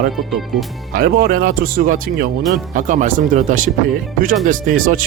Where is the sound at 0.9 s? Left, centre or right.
Right.